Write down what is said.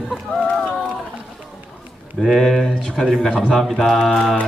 네, 축하드립니다. 감사합니다.